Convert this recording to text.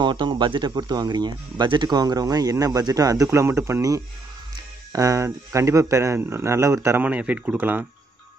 ஒருத்தவங்க பட்ஜெட்டை பொறுத்து வாங்குறீங்க. பட்ஜெட்டுக்கு வாங்குறவங்க என்ன பட்ஜெட்டோ அதுக்குள்ளே மட்டும் பண்ணி கண்டிப்பாக நல்ல ஒரு தரமான எஃபெக்ட் கொடுக்கலாம்.